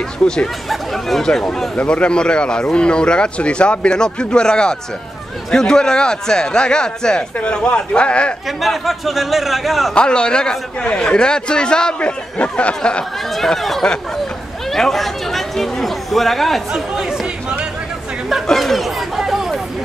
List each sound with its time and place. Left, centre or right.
0.7 s a man's voice: centre
1.8 s a man's voice: left
8.5 s a man's voice: centre
9.9 s a man's voice: centre
13.3 s a man's voice: centre
14.7 s chatter: centre
16.7 s chatter: centre
18.6 s chatter: centre